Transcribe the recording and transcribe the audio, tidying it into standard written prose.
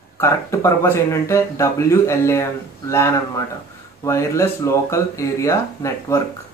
Correct purpose ఏంటంటే WLAN, LAN అనమాట, wireless local area network.